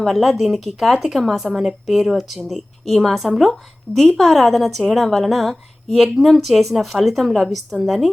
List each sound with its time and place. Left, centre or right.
0.0 s a woman's voice: centre
3.9 s a woman's voice: left
4.2 s a woman's voice: centre